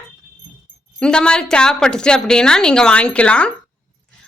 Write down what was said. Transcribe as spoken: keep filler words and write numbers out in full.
இந்த மாதிரி தேவைப்பட்டுச்சு அப்படின்னா நீங்கள் வாங்கிக்கலாம்.